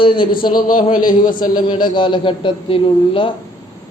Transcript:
നബി സല്ലല്ലാഹു അലൈഹി വസല്ലമയുടെ കാലഘട്ടത്തിലുള്ള.